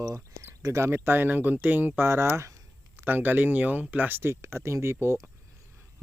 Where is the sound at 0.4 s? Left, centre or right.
Right.